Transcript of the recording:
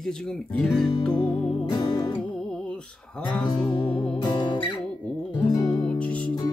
이게 지금 1도, 4도, 5도, GCD.